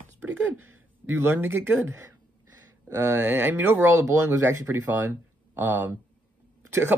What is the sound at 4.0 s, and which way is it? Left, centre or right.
Speech, right.